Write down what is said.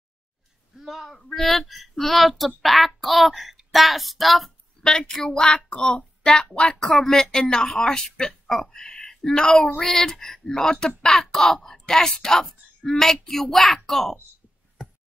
No red, no tobacco, that stuff make you wacko. That wacko me in the hospital. No red, no tobacco, that stuff make you wacko.